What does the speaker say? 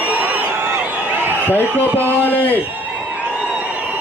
Psycho పోవాలి.